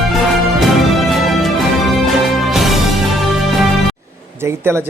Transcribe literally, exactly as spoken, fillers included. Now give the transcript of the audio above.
Jagtial.